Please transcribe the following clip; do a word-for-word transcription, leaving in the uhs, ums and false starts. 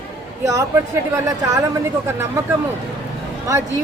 ఈ ఆపర్చునిటీ వల్ల చాలా మందికి ఒక నమ్మకము మా జీవితం.